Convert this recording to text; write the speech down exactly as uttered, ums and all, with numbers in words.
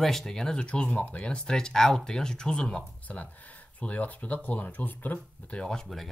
Stretch degani o'zi cho'zmoq degani, stretch out degani shu cho'zilmoq. Masalan, suvda yotibdida, qo'lini cho'zib turib, bitta yog'och bo'lagi.